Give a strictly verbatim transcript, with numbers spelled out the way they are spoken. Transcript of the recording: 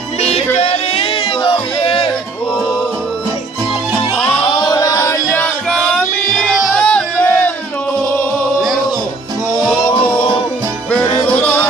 Mi querido viejo, ahora ya camina lento, como perdonaré.